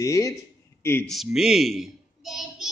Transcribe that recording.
It's me.